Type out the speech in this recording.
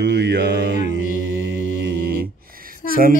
유영이.